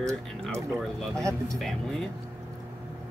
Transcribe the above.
And outdoor loving family.